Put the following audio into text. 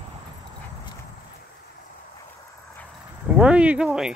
Where are you going?